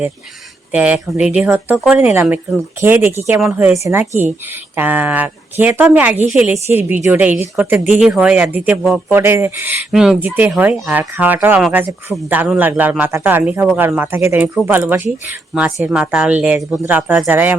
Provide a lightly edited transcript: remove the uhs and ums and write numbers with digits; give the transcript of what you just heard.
তো এখন রেডি হতো করে নিলাম, একটু খেয়ে দেখি কেমন হয়েছে নাকি। খেয়ে তো আমি আগেই ফেলেছি, ভিডিওটা এডিট করতে দেরি হয় আর দিতে পরে দিতে হয়। আর খাওয়াটাও আমার কাছে খুব দারুণ লাগলো। আর মাথাটাও আমি খাবো, কারণ মাথা খেতে আমি খুব ভালোবাসি, মাছের মাথা আর লেজ। বন্ধুরা, আপনারা যারাই